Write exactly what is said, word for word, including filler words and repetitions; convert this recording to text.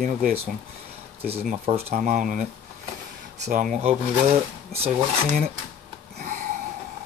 Of this one. This is my first time owning it. So I'm gonna open it up, see what's in it.